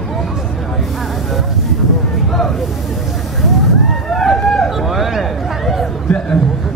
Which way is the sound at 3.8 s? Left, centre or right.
Centre.